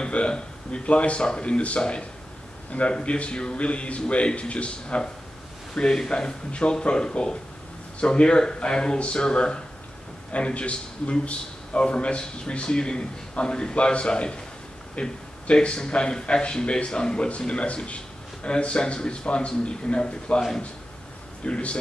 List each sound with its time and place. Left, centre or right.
0.0 s a man's voice: left
21.5 s speech: left